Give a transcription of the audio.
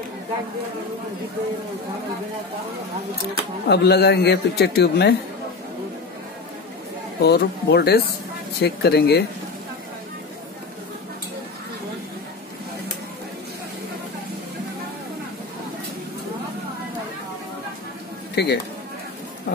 अब लगाएंगे picture tube में और वोल्टेज चेक करेंगे। ठीक है।